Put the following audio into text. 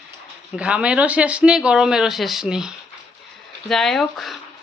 ঘামেরও শেষ নেই, গরমেরও শেষ নেই। যাই হোক।